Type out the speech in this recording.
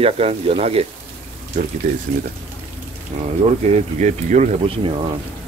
약간 연하게 이렇게 되어 있습니다. 이렇게 두 개 비교를 해보시면.